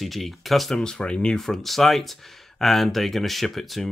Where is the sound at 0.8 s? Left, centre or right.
Centre.